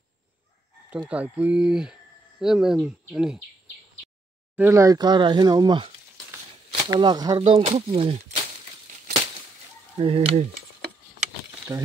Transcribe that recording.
Tangkai pui em em ani. Helai karah hian a awm a, a lak har dawn khawp mai. Hei hei hei. Tah.